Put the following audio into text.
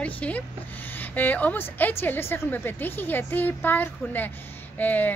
Αρχή. Όμως έτσι αλλιώς έχουμε πετύχει, γιατί υπάρχουν